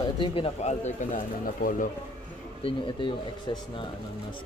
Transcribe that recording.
Ito yung pinapa-alter ko na, ano, na polo. Ito yung excess na, ano, na.